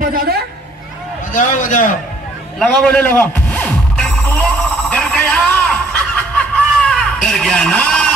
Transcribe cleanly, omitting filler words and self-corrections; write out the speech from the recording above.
बजा दे। बजाओ बजाओ। लगा बोले लगा। डर गया, डर गया ना।